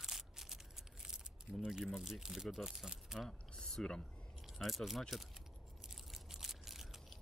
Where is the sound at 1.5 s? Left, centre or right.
Centre.